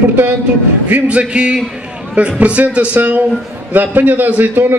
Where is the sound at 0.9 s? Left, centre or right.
Centre.